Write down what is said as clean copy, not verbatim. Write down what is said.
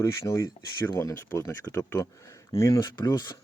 Коричневий з червоним з позначкою. Тобто мінус-плюс.